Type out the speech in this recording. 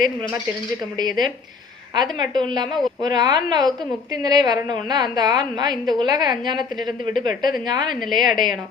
மூலமாக தெரிஞ்சுக்க முடியுது. அது மட்டும் இல்லாமல் ஒரு ஆன்மாவுக்கு முக்தி நிலை வரணும்னா அந்த ஆன்மா இந்த உலக அஞ்ஞானத்திலிருந்து விடுபட்டு அது ஞான நிலையை அடையணும்.